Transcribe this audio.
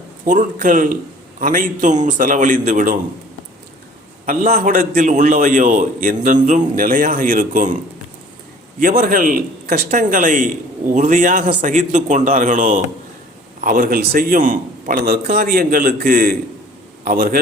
பொருட்கள் அனைத்தும் செலவழிந்துவிடும். அல்லாஹ்விடத்தில் உள்ளவையோ என்றென்றும் நிலையாக இருக்கும். எவர்கள் கஷ்டங்களை உறுதியாக சகித்து கொண்டார்களோ அவர்கள் செய்யும் பல நற்காரியங்களுக்கு அவர்கள்.